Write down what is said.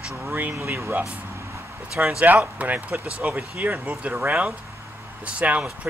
Extremely rough. It turns out when I put this over here and moved it around, the sound was pretty